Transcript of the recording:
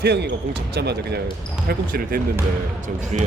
태영이가 공 잡자마자 그냥 팔꿈치를 댔는데 전 주위에.